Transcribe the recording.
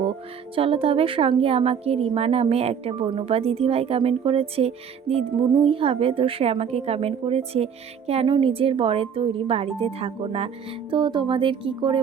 চলো তবে সঙ্গে আমাকে রিমা নামে একটা বনু বা দিদিভাই কমেন্ট করেছে, বুনুই হবে, তো সে আমাকে কমেন্ট করেছে কেন নিজের বরের তৈরি বাড়িতে থাকো না। তো তোমাদের কি করে